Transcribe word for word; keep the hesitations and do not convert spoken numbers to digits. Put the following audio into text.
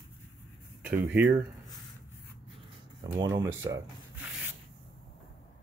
Two here and one on this side.